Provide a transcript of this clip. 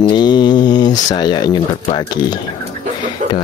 Ini saya ingin berbagi.